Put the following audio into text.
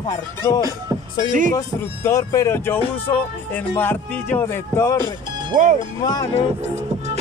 Hardcore. Soy un constructor, pero yo uso el martillo de Thor. Wow. Hermano.